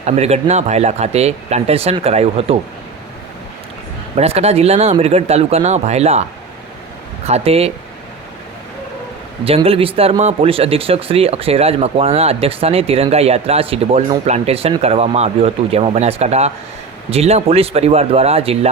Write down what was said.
અમીરગઢના ભાયલા ખાતે પ્લાન્ટેશન કરાયું હતું. બનાસકાંઠા જિલ્લાના અમીરગઢ તાલુકાના ભાયલા ખાતે જંગલ વિસ્તારમાં પોલીસ અધિક્ષક શ્રી અક્ષયરાજ મકવાણાના અધ્યક્ષસ્થાને તિરંગા યાત્રા સીડબોલનું પ્લાન્ટેશન કરવામાં આવ્યું હતું, જેમાં બનાસકાંઠા જિલ્લા પોલીસ પરિવાર દ્વારા જિલ્લા